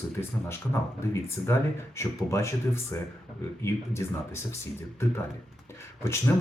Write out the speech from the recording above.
Підписуйтесь на наш канал, дивіться далі, щоб побачити все і дізнатися всі деталі. Почнемо.